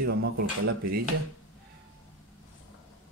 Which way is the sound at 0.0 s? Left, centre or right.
Right.